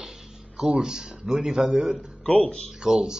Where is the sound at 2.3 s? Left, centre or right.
Left.